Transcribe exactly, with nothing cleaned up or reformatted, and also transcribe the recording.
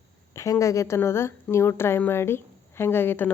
ಹೆಂಗಾಗೈತೆ ಅನ್ನೋದು ನೀವು ಟ್ರೈ ಮಾಡಿ ಹೆಂಗಾಗೈತೆ ಅನ್ನೋದು.